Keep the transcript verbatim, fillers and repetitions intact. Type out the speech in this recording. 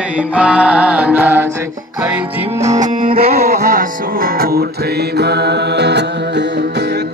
बाँधा झैँ खै तिम्रो हाँसो ओठैमा।